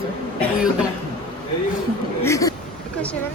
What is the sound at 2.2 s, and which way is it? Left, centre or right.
Speech, centre.